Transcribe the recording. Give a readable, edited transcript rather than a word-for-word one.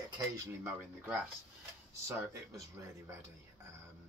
Occasionally mowing the grass. So it was really ready.